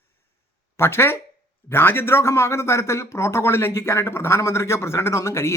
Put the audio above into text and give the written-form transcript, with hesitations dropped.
പക്ഷേ രാജ്യദ്രോഹമാകുന്ന തരത്തിൽ പ്രോട്ടോകോൾ ലംഘിക്കാനായിട്ട് പ്രധാനമന്ത്രിക്കോ പ്രസിഡന്റിനോ ഒന്നും കഴിയില്ല.